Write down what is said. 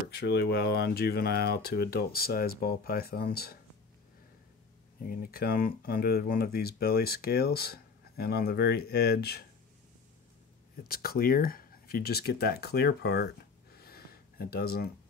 Works really well on juvenile to adult size ball pythons. You're going to come under one of these belly scales, and on the very edge it's clear. If you just get that clear part, it doesn't